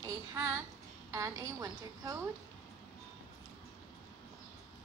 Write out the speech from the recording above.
A hat, and a winter coat.